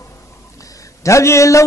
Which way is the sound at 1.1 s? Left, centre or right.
Left.